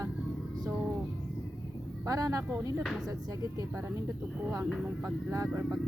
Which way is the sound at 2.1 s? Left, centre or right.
Right.